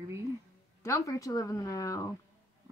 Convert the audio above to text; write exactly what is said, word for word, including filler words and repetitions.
Don't forget to live in the now.